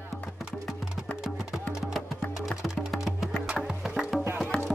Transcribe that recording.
(no speech)